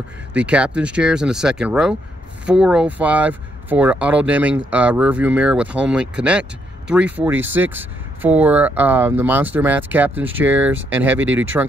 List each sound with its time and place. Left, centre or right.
0.3 s speech: centre
11.2 s speech: right